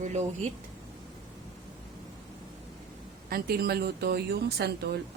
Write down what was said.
Low heat until maluto yung santol.